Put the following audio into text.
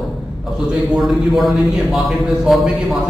अब सोचो एक कोल्ड ड्रिंक की बॉटल लेनी है, मार्केट में 100 रुपए की, वहां से।